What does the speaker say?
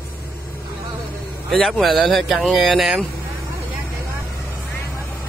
Cái dốc này lên hơi căng nha anh em.